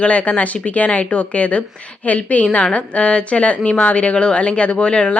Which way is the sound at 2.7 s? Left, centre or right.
Left.